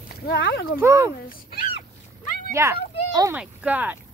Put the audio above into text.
No, I'm gonna go Mama's. Yeah. Oh my god.